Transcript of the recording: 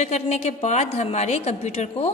करने के बाद हमारे कंप्यूटर को।